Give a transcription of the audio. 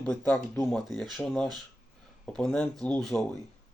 Би так думати, якщо наш опонент лузовий.